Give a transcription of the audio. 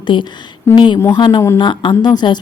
నీ మొహాన ఉన్న అందం.